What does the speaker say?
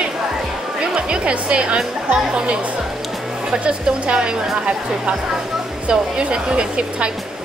You can say I'm Hong Kongese, but just don't tell anyone I have two passports. So you can keep tight.